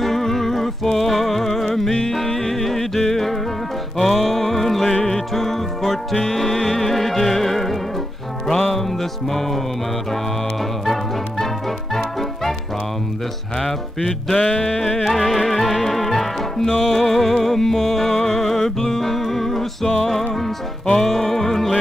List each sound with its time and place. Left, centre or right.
0.0 s a sound: centre
0.9 s music: centre
10.9 s music: centre
13.6 s music: centre
14.3 s music: left
14.8 s music: centre
15.0 s music: centre